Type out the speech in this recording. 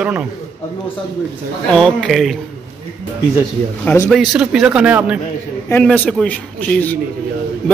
करो ना। Okay. Pizza चाहिए। हारिस भाई, सिर्फ पिज़्ज़ा खाना है आपने? इनमें से कोई चीज़?